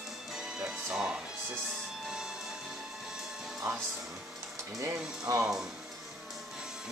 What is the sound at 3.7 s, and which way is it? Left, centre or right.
Speech, right.